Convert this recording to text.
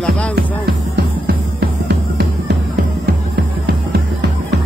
La danza.